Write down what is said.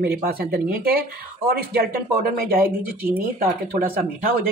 मेरे पास है धनिए के, और इस जिलेटिन पाउडर में जाएगी जी चीनी, ताकि थोड़ा सा मीठा हो जाए।